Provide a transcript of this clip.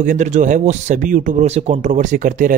योगेंद्र जो है वो सभी यूट्यूबरों से कंट्रोवर्सी करते रहते।